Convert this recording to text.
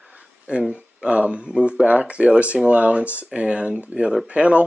And move back the other seam allowance and the other panel.